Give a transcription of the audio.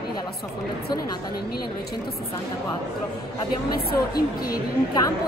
Dalla sua fondazione nata nel 1964. Abbiamo messo in piedi, in campo